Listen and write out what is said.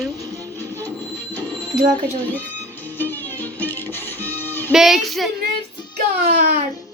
Acaba kaç olacak? B eksi. Skor.